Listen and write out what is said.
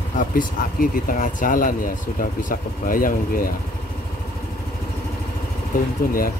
Habis aki di tengah jalan ya, sudah bisa kebayang mungkin ya. Tuntun ya.